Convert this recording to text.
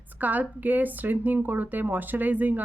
ಸ್ಕಾಲ್ಪ್ಗೆ strengthening ಕೊಡುತ್ತೆ, moisturising.